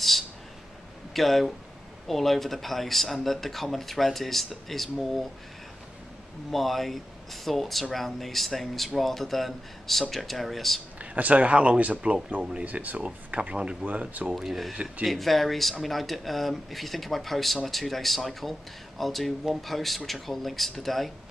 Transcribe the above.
Go all over the place, and that the common thread is more my thoughts around these things rather than subject areas. And so how long is a blog normally? Is it sort of a couple of hundred words, or, you know, It varies. I mean, if you think of my posts on a 2-day cycle, I'll do one post which I call Links of the Day.